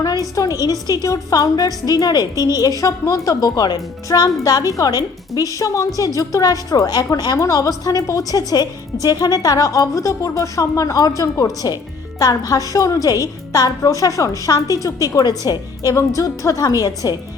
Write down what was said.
Cornerstone institute founders ডিনারে তিনি এসব মন্তব্য করেন। ট্রাম্প দাবি করেন, বিশ্বমঞ্চে যুক্তরাষ্ট্র এখন এমন অবস্থানে পৌঁছেছে যেখানে তারা অভূতপূর্ব সম্মান অর্জন করছে। তার ভাষ্য অনুযায়ী, তার প্রশাসন শান্তি চুক্তি করেছে এবং যুদ্ধ থামিয়েছে।